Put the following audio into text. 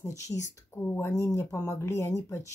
На чистку, они мне помогли, они почистили.